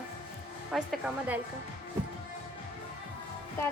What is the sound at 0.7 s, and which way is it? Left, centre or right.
Speech, centre.